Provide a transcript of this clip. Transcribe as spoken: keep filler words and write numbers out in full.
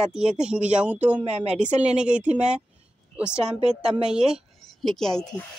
जाती है कहीं भी जाऊँ तो। मैं मेडिसिन लेने गई थी मैं उस टाइम पे, तब मैं ये लेके आई थी।